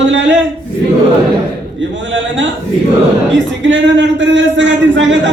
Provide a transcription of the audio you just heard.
వదలాలి, ఏం వదలాలన్నా? ఈ సిగ్గులేనని అడుగుతారు తెలుస్తా కదా దీని సంగతి.